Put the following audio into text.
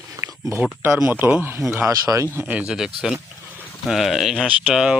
ভুট্টার মতো ঘাস হয়। এই যে দেখছেন, এই ঘাসটা।